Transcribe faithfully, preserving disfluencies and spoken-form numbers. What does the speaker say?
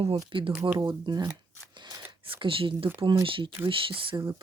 Новопідгородне. Скажіть, допоможіть вищі сили.